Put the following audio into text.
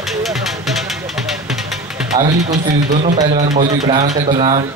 अगली कुश्ती दोनों पहलवान मोदी बढ़ान ते बलराम।